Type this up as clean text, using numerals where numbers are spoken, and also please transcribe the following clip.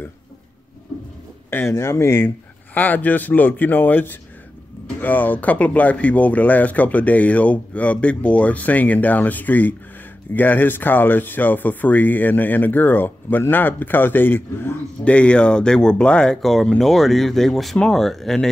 And I mean, I just look, you know, it's a couple of black people over the last couple of days. Old big boy singing down the street got his college for free, and a girl, but not because they were black or minorities. They were smart, and